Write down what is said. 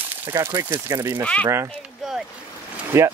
Look how quick this is going to be, Mr. Brown. That is good. Yeah,